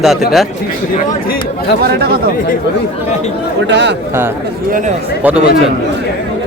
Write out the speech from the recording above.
দাঁত এটা? হ্যাঁ, কত বলছেন?